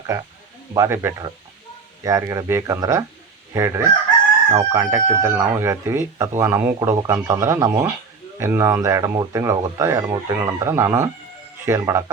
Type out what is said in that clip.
ಭಾರಿ ಬೆಟ್ರ್. ಯಾರಿಗಾರ ಬೇಕಂದ್ರೆ ಹೇಳ್ರಿ, ನಾವು ಕಾಂಟ್ಯಾಕ್ಟ್ ಇದ್ದಲ್ಲಿ ನಾವು ಹೇಳ್ತೀವಿ. ಅಥವಾ ನಮಗೂ ಕೊಡ್ಬೇಕಂತಂದ್ರೆ ನಾವು ಇನ್ನೂ ಒಂದು 2-3 ತಿಂಗಳು ಹೋಗುತ್ತೆ. 2-3 ತಿಂಗಳ ನಂತರ ನಾನು ಸೇಲ್ ಮಾಡೋಕೆ.